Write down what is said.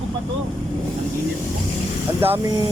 Pa to. Ang init mo. Ang daming.